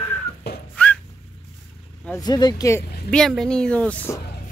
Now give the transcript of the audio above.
Así de que bienvenidos.